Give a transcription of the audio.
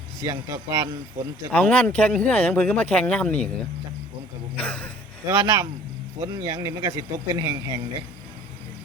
เสี่ยงต่อการฝนจะ เอางานแข่งเฮือหยังเพิ่นก็มาแข่งยามนี่เหรอ จักผมก็บ่ฮู้แต่ว่าน้ำฝนหยังนี่มันก็สิตกเป็นแห้งๆเด้